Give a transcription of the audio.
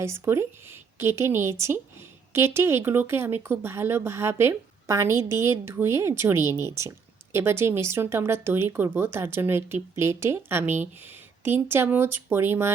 করে কেটে নিয়েছি। কেটে এগুলোকে আমি খুব ভালোভাবে পানি দিয়ে ধুয়ে ঝরিয়ে নিয়েছি। এবার যে মিশ্রণটা আমরা তৈরি করব তার জন্য একটি প্লেটে আমি 3 চামচ পরিমাণ।